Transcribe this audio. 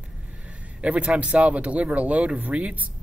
Every time Salva delivered a load of reeds,